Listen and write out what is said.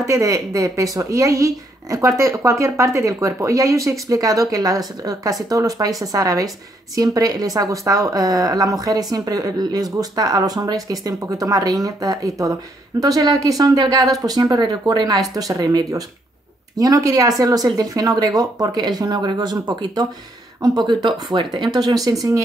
De peso y allí cualquier parte del cuerpo. Y ahí os he explicado que casi todos los países árabes siempre les ha gustado, a las mujeres siempre les gusta a los hombres que estén un poquito más rellenita y todo. Entonces las que son delgadas pues siempre recurren a estos remedios. Yo no quería hacerlos el del fenogreco porque el fenogreco es un poquito fuerte. Entonces os enseñé.